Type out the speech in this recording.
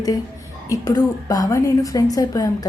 ఇప్పుడు బావా నేను ఫ్రెండ్స్ అయిపోయాం.